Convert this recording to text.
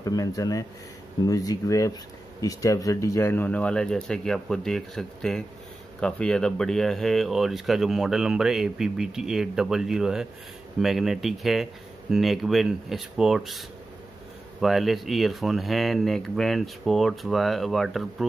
पे मेंशन है। Music waves इस टाइप से डिजाइन होने वाला है, जैसा कि आपको देख सकते हैं, काफ़ी ज़्यादा बढ़िया है। और इसका जो मॉडल नंबर है APBT800 है, मैग्नेटिक है, neckband sports wireless earphone है, neckband sports waterproof.